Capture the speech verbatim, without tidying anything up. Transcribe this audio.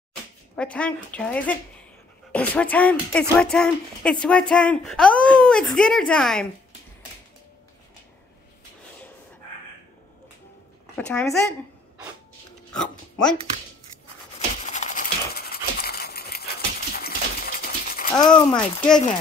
What time, Charlie, is it? It's what time? It's what time? It's what time? Oh, it's dinner time. What time is it? What? Oh my goodness.